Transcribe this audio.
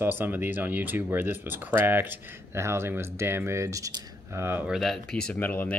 Saw some of these on YouTube where this was cracked, the housing was damaged, or that piece of metal in there.